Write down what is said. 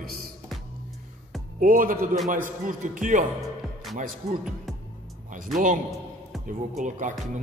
O adaptador mais curto aqui, ó, mais curto, mais longo, eu vou colocar aqui no